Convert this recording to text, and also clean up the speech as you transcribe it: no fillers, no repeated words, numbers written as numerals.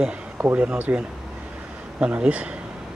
Cubrirnos bien la nariz.